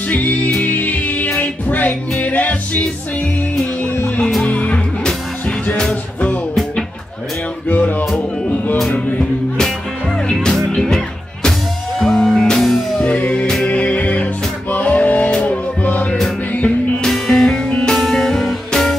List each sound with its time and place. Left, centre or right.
0.1 s music: left
4.5 s music: left
7.6 s music: left
10.4 s music: centre
12.0 s music: centre
13.0 s music: left
17.1 s music: centre
17.6 s music: left
17.9 s music: centre